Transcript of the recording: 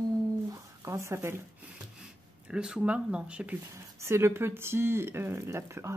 Comment ça s'appelle? Le sous-main? Non, je sais plus. C'est le petit...